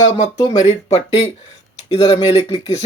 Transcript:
ಮತ್ತು ಮೆರಿಟ್ ಪಟ್ಟಿ, ಇದರ ಮೇಲೆ ಕ್ಲಿಕ್ಕಿಸಿ.